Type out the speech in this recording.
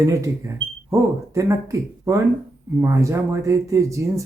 Genetic आहे. हो, ते नक्की, पण माझ्यामध्ये ते जीन्स.